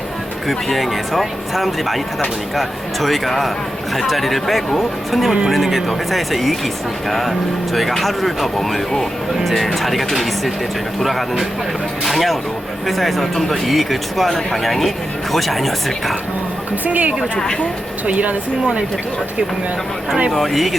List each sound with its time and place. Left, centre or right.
0.4 s speech: centre
16.8 s speech: right
20.3 s speech: centre